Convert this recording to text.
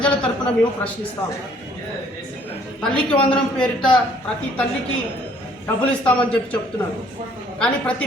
ప్రజల తరపున మేము ప్రశ్నిస్తాం. తల్లికి వందనం పేరిట ప్రతి తల్లికి డబ్బులు ఇస్తామని చెప్పి చెప్తున్నారు. కానీ ప్రతి